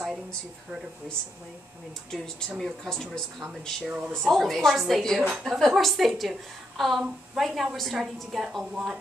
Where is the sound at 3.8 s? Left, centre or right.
Centre.